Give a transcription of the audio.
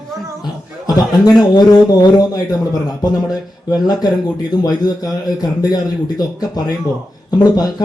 അപ്പൊ അങ്ങനെ ഓരോന്ന് ഓരോന്നായിട്ട് നമ്മൾ പറയണം. അപ്പൊ നമ്മുടെ വെള്ളക്കരം കൂട്ടിയതും വൈദ്യുത കറണ്ട് ചാർജ് കൂട്ടിയതും ഒക്കെ പറയുമ്പോൾ നമ്മൾ.